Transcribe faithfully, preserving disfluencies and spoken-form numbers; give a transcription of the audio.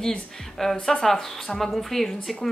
Euh, ça, ça, ça m'a gonflé, je ne sais combien.